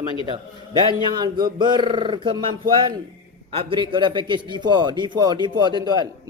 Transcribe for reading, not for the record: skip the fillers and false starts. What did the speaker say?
Kita. Dan yang berkemampuan upgrade kepada package D4, D4, D4 tuan-tuan.